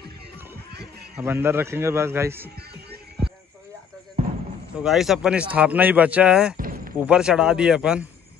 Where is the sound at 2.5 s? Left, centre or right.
Right.